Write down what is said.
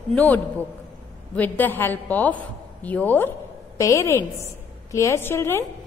notebook with the help of your parents. Clear, children?